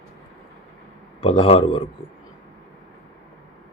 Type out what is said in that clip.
16 వరకు.